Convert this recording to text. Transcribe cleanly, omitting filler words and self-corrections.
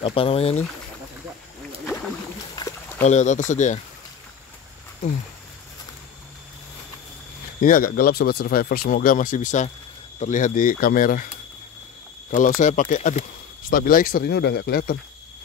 Apa namanya nih? Oh, lewat atas saja ya. Ini agak gelap Sobat Survivor, semoga masih bisa terlihat di kamera. Kalau saya pakai, aduh, stabilizer ini udah nggak kelihatan.